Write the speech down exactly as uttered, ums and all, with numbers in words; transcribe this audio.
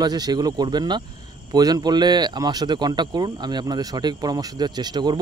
আছে সেগুলো করবেন না। প্রয়োজন পড়লে আমার সাথে কন্ট্যাক্ট করুন, আমি আপনাদের সঠিক পরামর্শ দেওয়ার চেষ্টা করব।